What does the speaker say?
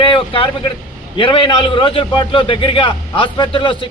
ఒక కార్మికుడు 24 రోజుల పాటులో దగ్గరగా ఆసుపత్రిలో.